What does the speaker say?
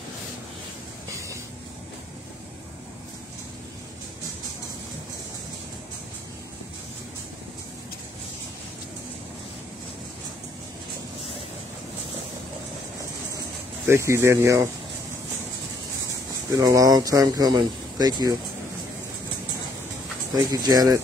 Thank you, Danielle. Been a long time coming. Thank you. Thank you, Janet.